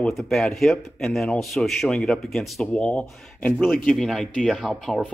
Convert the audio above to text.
With a bad hip, and then also showing it up against the wall and really giving an idea how powerful.